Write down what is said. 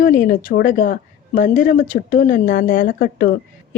నేను చూడగా మందిరము చుట్టూనున్న నేలకట్టు.